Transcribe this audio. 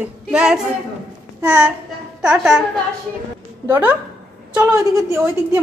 ব্যাস, হ্যাঁ টাটা। ডোডো চলো ওইদিকে, ওই দিক দিয়ে।